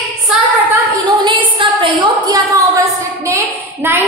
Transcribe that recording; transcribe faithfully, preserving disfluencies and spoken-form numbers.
सर्वप्रथम इन्होंने इसका प्रयोग किया था ओवरस्ट्रीट ने।